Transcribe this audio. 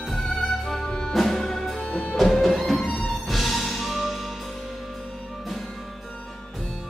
(no speech)